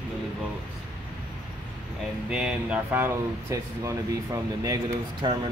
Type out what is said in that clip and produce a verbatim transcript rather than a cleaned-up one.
Millivolts. And then our final test is gonna be from the negative terminal.